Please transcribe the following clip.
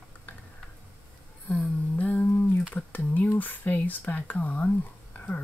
And then you put the new face back on her.